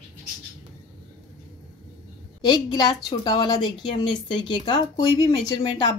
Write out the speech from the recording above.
एक गिलास छोटा वाला देखिए हमने इस तरीके का, कोई भी मेजरमेंट आप।